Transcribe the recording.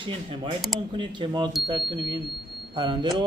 حمایت ما کنید که ما زودتر بتونیم این پرنده رو.